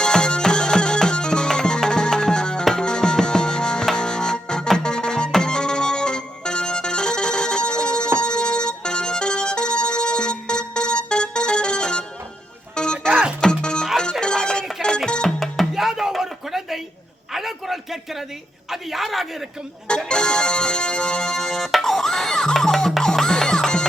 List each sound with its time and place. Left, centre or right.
0.0 s music: left
15.4 s music: centre
17.3 s a sound: centre
20.1 s music: left
21.3 s music: centre